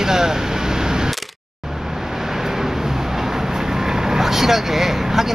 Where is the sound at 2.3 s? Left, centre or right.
Centre.